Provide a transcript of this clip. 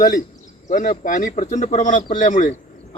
झाली, पण पाणी प्रचंड प्रमाणात पडल्यामुळे.